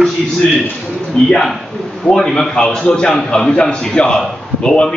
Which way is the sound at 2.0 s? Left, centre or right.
Centre.